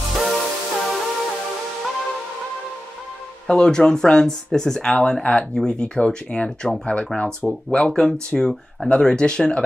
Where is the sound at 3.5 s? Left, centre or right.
Centre.